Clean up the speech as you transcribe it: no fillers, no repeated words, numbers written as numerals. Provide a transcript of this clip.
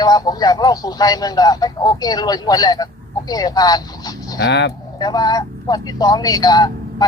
ว่าผมอยากลองสูตรใหม่มึงก็โอเครวยงวดแรกก็โอเคผ่าน ครับ แต่ว่างวดที่สองนี่ก็